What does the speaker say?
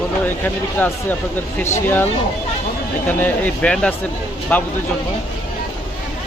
হলো এখানে ভিতরে আছে আপনাদের ফেসিয়াল, এখানে এই ব্যান্ড আছে বাবুদের জন্য।